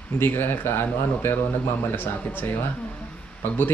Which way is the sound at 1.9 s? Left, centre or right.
Left.